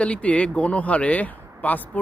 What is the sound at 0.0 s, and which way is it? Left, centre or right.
Speech, centre.